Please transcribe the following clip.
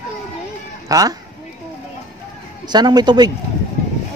Ha? May tubig. Saan ang may tubig?